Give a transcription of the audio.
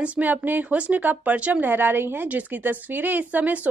में अपने हुस्न का परचम लहरा रही हैं, जिसकी तस्वीरें इस समय।